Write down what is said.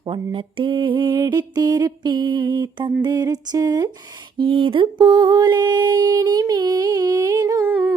உன்னை தேடி திருப்பி தந்துருச்சு. இது போல இனிமேலும்.